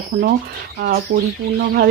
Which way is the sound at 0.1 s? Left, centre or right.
Right.